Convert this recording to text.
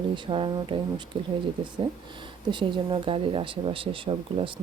সরানোটাই মুশকিল হয়ে যেতেছে। তো সেই জন্য গাড়ির আশেপাশে সবগুলো।